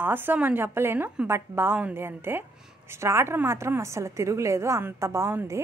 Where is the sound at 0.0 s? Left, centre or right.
Right.